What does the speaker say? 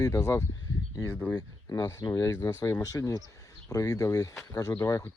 Назад їздили. Ну, я їздив на своїй машині, провідали. Кажу, давай хоч.